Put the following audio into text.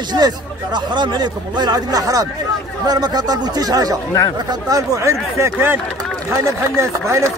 جلاس راه حرام عليكم، والله العظيم لا حرام. حنا ما كنطالبوا حتى شي حاجة. نعم. راه كنطالبوا غير بالسكن بحالنا بحال الناس، بغينا.